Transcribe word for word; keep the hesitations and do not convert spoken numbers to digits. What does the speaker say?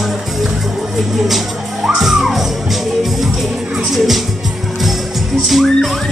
Be a fool for you. Just another player in your game for two. 'Cause you made.